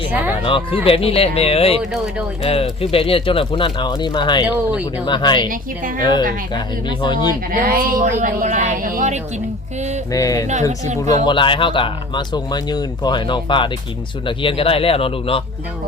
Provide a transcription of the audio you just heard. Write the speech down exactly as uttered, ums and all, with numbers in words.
เนาะคือแบบนี้แหละแม่เอ้ย โดยโดยโดย เออคือแบบนี้เจ้าหน่อยผู้นั้นเอาอันนี้มาให้ โดย อันนี้ผู้นี้มาให้ ในคลิปแต่เฮาก็ให้ทางอื่นมาซอยก็ได้ บ่รวยบ่หลายก็พอได้กินคือ แม่ถึงสิบุรวงบ่หลายเฮาก็มาส่งมายืนพอให้น้องฟ้าได้กินสุนัขเคียนก็ได้แล้วเนาะลูกเนาะ โด